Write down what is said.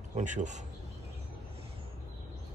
ونشوف.